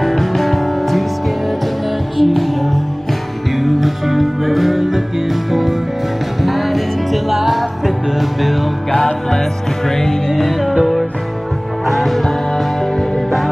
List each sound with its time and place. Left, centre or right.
0.0 s music: centre
2.1 s music: centre
8.9 s music: centre
10.4 s music: centre
10.7 s music: centre
11.8 s music: centre